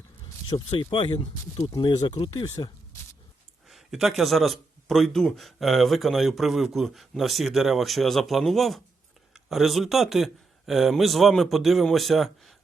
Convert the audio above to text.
Щоб цей пагін тут не закрутився. І так я зараз пройду, виконаю прививку на всіх деревах, що я запланував. А результати ми з вами подивимося.